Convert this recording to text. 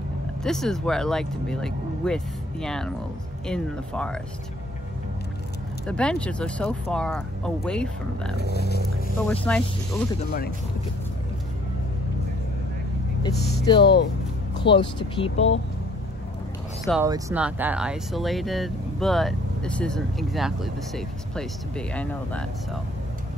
This is where I like to be, like with the animals in the forest. The benches are so far away from them. But what's nice is, look at them running. Look at them running. It's still close to people, so it's not that isolated, but this isn't exactly the safest place to be. I know that, so.